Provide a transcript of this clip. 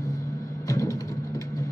(no speech)